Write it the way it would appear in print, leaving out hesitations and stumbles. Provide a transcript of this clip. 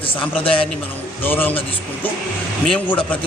సాంప్రదాయాన్ని మనం గౌరవంగా తీసుకుంటూ మేము కూడా ప్రతి